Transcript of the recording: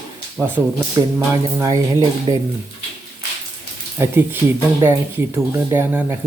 ว่าสูตรมันเป็นมายังไงให้เลขเด่น ไอ้ที่ขีดแดงๆขีดถูกแดงๆนั่นนะคือ